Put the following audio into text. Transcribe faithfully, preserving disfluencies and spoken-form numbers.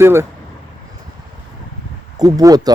Сили. Кубота.